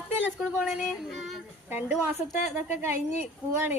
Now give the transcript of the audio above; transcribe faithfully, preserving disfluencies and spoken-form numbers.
ഹാപ്പിയല്ലേ സ്കൂളിൽ പോണേന്? രണ്ടു മാസത്തെ ഇതൊക്കെ കഴിഞ്ഞ് പോവാണ്.